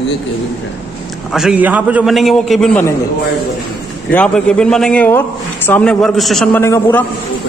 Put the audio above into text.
अच्छा, यहाँ पे जो बनेंगे वो केबिन बनेंगे, यहाँ पे केबिन बनेंगे और सामने वर्क स्टेशन बनेगा पूरा।